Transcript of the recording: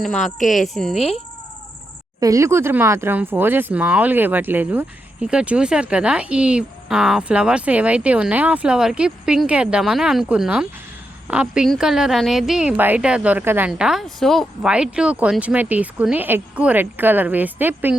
మా అక్కే వేసింది. పెళ్లి కూతురు మాత్రం ఫోజెస్ మామూలుగా ఇవ్వట్లేదు. ఇక్కడ చూశారు కదా, ఈ ఫ్లవర్స్ ఏవైతే ఉన్నాయో ఆ ఫ్లవర్కి పింక్ వేద్దామని అనుకున్నాం. ఆ పింక్ కలర్ అనేది బయట దొరకదంట. సో వైట్ కొంచెమే తీసుకుని ఎక్కువ రెడ్ కలర్ వేస్తే పింక్.